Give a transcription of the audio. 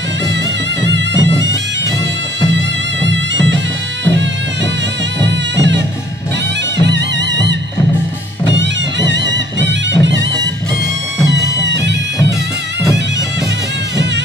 (no speech)